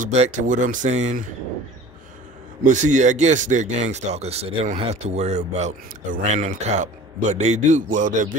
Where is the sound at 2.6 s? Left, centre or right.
Right.